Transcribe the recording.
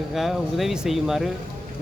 உதவி செய்யுமாறு.